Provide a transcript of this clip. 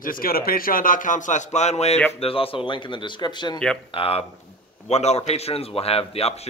Just go to patreon.com/blindwave. Yep. There's also a link in the description. Yep. $1 patrons will have the